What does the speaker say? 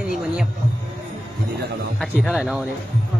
ดีกว่านี้ครับ ยินดีด้วยครับน้อง อาชีพเท่าไหร่น้องวันนี้